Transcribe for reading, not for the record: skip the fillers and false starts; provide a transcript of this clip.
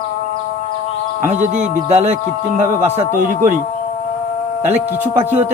আমি যদি বিদ্যালয়ে কৃত্রিমভাবে বাসা তৈরি করি, তাহলে কিছু পাখি হতে।